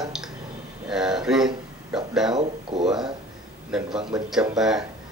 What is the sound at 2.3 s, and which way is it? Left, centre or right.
Speech, centre.